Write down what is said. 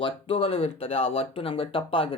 ಒತ್ತುಗಳು ಇರ್ತದೆ, ಆ ಒತ್ತು ನಮಗೆ ತಪ್ಪಾಗಿರ್ತದೆ.